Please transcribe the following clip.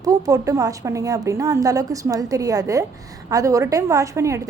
உப்பு போட்டு வாஷ் பண்ணிங்க அப்படின்னா அந்த அளவுக்கு ஸ்மெல் தெரியாது. அது ஒரு டைம் வாஷ் பண்ணி எடுத்து.